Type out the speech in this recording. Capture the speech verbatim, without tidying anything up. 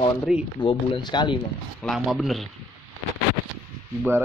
Laundry dua bulan sekali bang, lama bener. Ibarat.